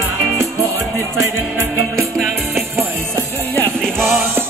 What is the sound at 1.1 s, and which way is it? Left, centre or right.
Music, right.